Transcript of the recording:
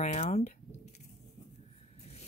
Round.